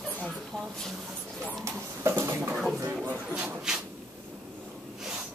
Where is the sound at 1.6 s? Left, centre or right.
Right.